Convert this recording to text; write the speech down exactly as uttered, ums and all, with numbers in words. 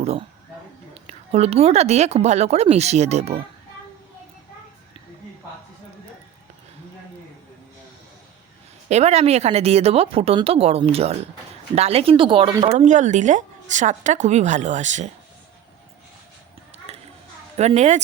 গুঁড়ো। হলুদ গুঁড়োটা দিয়ে খুব ভালো করে মিশিয়ে দেব। এবার আমি এখানে দিয়ে দেবো ফুটন্ত গরম জল। ডালে কিন্তু গরম গরম জল দিলে স্বাদটা খুবই ভালো আসে। এবার নেড়ে।